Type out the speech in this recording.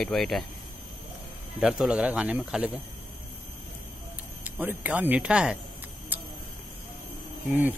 White है, डर तो लग रहा है खाने में, खा लेते हैं। अरे क्या मीठा है।